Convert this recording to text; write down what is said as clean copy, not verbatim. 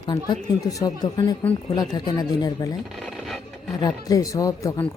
দোকানপাট, কিন্তু সব দোকান এখন খোলা থাকে না দিনের বেলায়, আর রাত্রে সব দোকান।